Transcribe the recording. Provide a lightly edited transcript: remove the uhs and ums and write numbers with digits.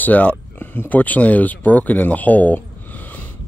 Out. Unfortunately, it was broken in the hole.